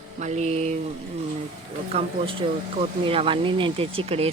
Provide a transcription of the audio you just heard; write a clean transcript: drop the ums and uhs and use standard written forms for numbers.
మళ్ళీ కంపోస్ట్, కొత్తిమీర అవన్నీ నేను తెచ్చి ఇక్కడ.